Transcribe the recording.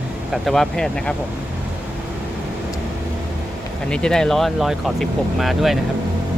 สัตวแพทย์นะครับผม อันนี้จะได้ล้อลอยขอบ 16 มาด้วยนะครับ